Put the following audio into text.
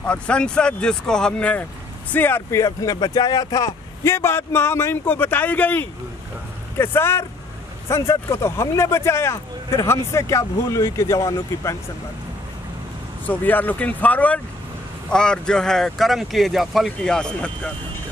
और संसद जिसको हमने सीआरपीएफ ने बचाया था, ये बात महामहिम को बताई गई कि सर संसद को तो हमने बचाया, फिर हमसे क्या भूल हुई कि जवानों की पेंशन बंद। So we are looking forward. और जो है कर्म किए जा, फल की आस मत कर।